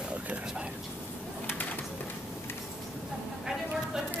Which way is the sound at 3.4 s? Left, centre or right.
Centre.